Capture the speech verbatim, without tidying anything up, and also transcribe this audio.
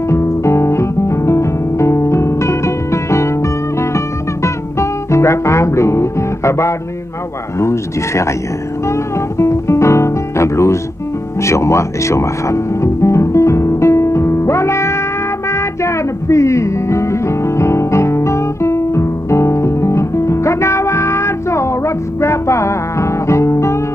Scrap iron blues about me and my wife. Blues du ferrailleur. Un blues sur moi et sur ma femme. Well, I'm out down the field. 'Cause now I saw a scrap iron.